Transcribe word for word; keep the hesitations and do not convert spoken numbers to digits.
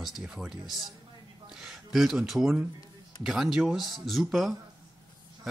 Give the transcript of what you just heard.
D V Ds. Bild und Ton grandios, super.